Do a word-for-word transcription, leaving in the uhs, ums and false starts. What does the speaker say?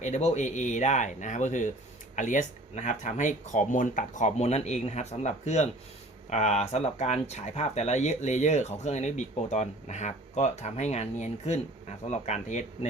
A A A ได้นะครับก็คือ alias นะครับทำให้ขอบมนตัดขอบมนนั่นเองนะครับสำหรับเครื่อง อาสำหรับการฉายภาพแต่ละ layer ของเครื่อง Anycubic Photon นะครับก็ทำให้งานเนียนขึ้นนะสำหรับการ test ใน